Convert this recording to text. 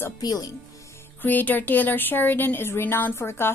Appealing. Creator Taylor Sheridan is renowned for